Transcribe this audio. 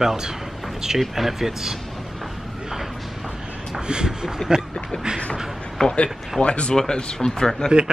Belt. It's cheap and it fits. Wise words from Vernon.